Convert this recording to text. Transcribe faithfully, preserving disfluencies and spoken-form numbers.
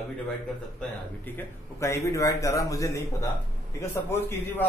भी डिवाइड कर सकता है, यहाँ भी, ठीक है। तो कहीं भी डिवाइड कर रहा है मुझे नहीं पता, ठीक है। सपोज कीजिए।